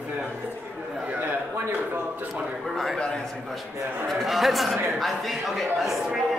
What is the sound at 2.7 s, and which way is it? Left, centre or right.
Speech, centre.